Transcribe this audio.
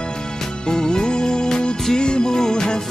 O último.